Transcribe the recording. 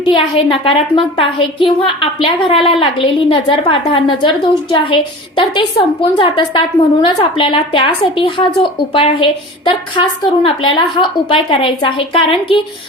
आहे, नकारात्मकता आहे किंवा आपल्या घराला लागलेली नजरबाधा, नजरदोष जे आहे तर ते संपून जात असतात. म्हणूनच आपल्याला त्यासाठी हा जो उपाय आहे तर खास करून आपल्याला हा उपाय करायचा आहे, कारण की